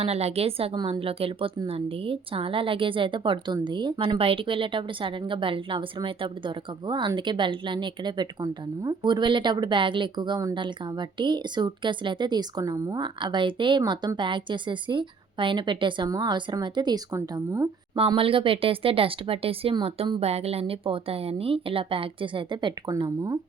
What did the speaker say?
మన లగేజ్ సగం అందులోకి వెళ్ళిపోతుందండి. చాలా లగేజ్ అయితే పడుతుంది. మనం బయటికి వెళ్ళేటప్పుడు సడన్ గా బెల్ట్లు అవసరమైతే దొరకవు. అందుకే బెల్ట్లన్నీ ఇక్కడే పెట్టుకుంటాను. ఊరు వెళ్ళేటప్పుడు బ్యాగులు ఎక్కువగా ఉండాలి కాబట్టి సూట్ కేసులు అయితే తీసుకున్నాము. అవైతే మొత్తం ప్యాక్ చేసేసి పైన పెట్టేసాము. అవసరమైతే తీసుకుంటాము. మామూలుగా పెట్టేస్తే డస్ట్ పట్టేసి మొత్తం బ్యాగులన్నీ పోతాయని ఇలా ప్యాక్ చేసి అయితే పెట్టుకున్నాము.